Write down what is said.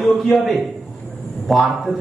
কি হবে? বাড়তে।